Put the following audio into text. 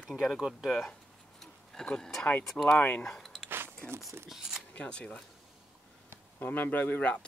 You can get a good tight line. Can't see. You can't see that. Well, remember how we wrap.